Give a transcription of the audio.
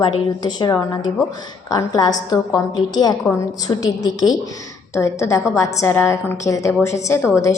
বাড়ির উদ্দেশ্যে রওনা দিব, কারণ ক্লাস তো কমপ্লিটই, এখন ছুটির দিকেই। তো এই তো দেখো বাচ্চারা এখন খেলতে বসেছে, তো ওদের।